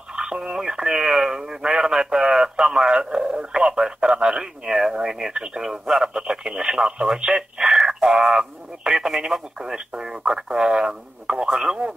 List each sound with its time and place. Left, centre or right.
0.1 s speech: centre